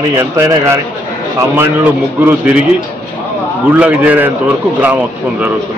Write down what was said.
ఎంతైనా కానీ అమ్మాయిలు ముగ్గురు తిరిగి గుళ్ళకు చేరేంత వరకు గ్రామోత్సవం జరుగుతుంది.